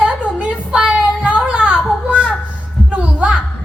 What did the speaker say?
แล้วหนูมีแฟนแล้วล่ะ เพราะว่าหนูอะ